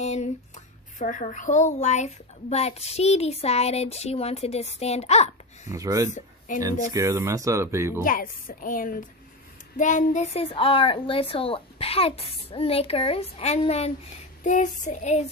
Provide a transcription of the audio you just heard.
In for her whole life, but she decided she wanted to stand up. That's right. And scare the mess out of people. Yes, and then this is our little pet Snickers, and then this is